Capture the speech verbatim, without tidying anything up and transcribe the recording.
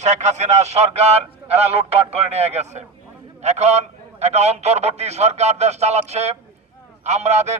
শেখ হাসিনা সরকার এরা লুটপাট করে নিয়ে গেছে। এখন একটা অন্তর্বর্তী সরকার দেশ চালাচ্ছে। আমাদের।